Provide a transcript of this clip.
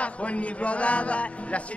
Juan y Rodada, la.